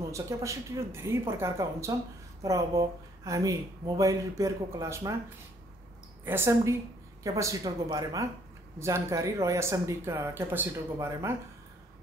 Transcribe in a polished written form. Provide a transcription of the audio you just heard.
हुन्छ। क्यापासिटर धेरै प्रकारका हुन्छन्, तर अब हामी मोबाइल रिपेयरको क्लासमा एसएमडी क्यापासिटरको बारेमा जानकारी र एसएमडी क्यापासिटरको बारेमा।